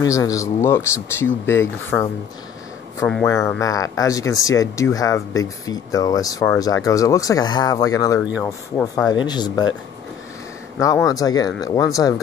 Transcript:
Reason it just looks too big from where I'm at. As you can see, I do have big feet though, as far as that goes. It looks like I have like another, you know, 4 or 5 inches, but not once I get in. Once I've